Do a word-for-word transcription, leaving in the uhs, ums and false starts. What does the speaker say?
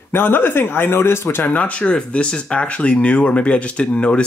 Now, another thing I noticed, which I'm not sure if this is actually new or maybe I just didn't notice